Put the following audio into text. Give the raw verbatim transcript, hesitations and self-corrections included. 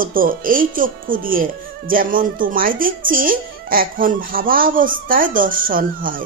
হতো এই চক্ষু দিয়ে, যেমন তোমায় দেখছি এখন ভাবা অবস্থায় দর্শন হয়।